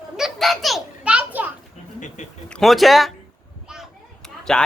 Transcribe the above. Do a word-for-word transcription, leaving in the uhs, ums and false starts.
શું છે?